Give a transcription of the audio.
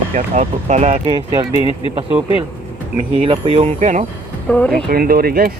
Shout out po pala kay Sir Dennis Di Pasupil. Mihila po yung ano, Dory. Yung Dory, guys.